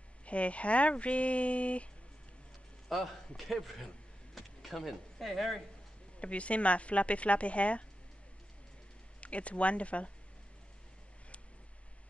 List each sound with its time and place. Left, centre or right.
0.2 s speech: left
2.9 s a man's voice: centre
6.1 s speech: left
9.2 s speech: left